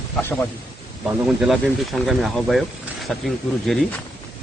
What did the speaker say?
আশাবাদী। বান্দরবান জেলা বিএনপির সংগ্রামী আহ্বায়ক সাচিং প্রু জেরি।